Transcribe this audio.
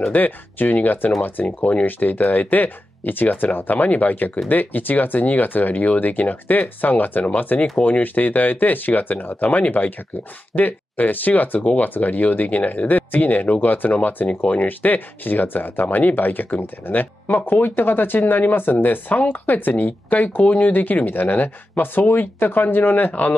ので、12月の末に購入していただいて、1月の頭に売却で、1月2月が利用できなくて、3月の末に購入していただいて、4月の頭に売却。で、4月5月が利用できないので、次ね、6月の末に購入して、7月頭に売却みたいなね。まあ、こういった形になりますんで、3ヶ月に1回購入できるみたいなね。まあ、そういった感じのね、